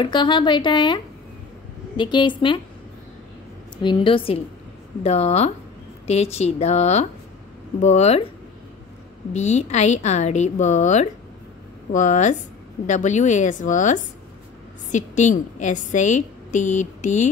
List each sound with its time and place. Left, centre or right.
0.0 s speech: centre
3.8 s a woman's voice: centre
9.3 s a woman's voice: left